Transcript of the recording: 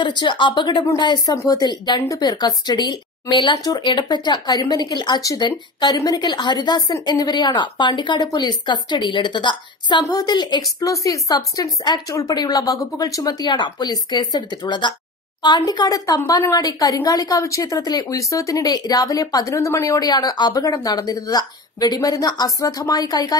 തെറിച്ച് അപകടമുണ്ടായ സംഭവത്തിൽ രണ്ടുപേർ കസ്റ്റഡിയിൽ. മേലാറ്റൂർ എടപ്പറ്റ കരിമ്പനിക്കൽ അച്യുതൻ, കരിമ്പനിക്കൽ ഹരിദാസൻ എന്നിവരെയാണ് പാണ്ടിക്കാട് പോലീസ് കസ്റ്റഡിയിലെടുത്തത്. സംഭവത്തിൽ explosive substance act ഉൾപ്പെടെയുള്ള വകുപ്പുകൾ ചുമത്തിയാണ് പോലീസ് കേസെടുത്തിട്ടുള്ളത്. പാണ്ടിക്കാട് തമ്പാനങ്ങാടി കരിങ്കാളിക്കാവ് ക്ഷേത്രത്തിലെ ഉത്സവത്തിനിടെ രാവിലെ 11 മണിയോടെയാണ് അപകടം നടന്നിരുന്നത്. വെടിമരുന്ന് അശ്രദ്ധമായി കൈകാര്യം